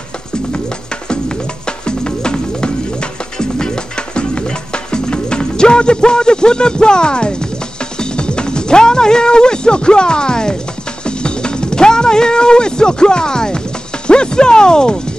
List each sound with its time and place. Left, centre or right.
1.7 s music: left
8.0 s speech: left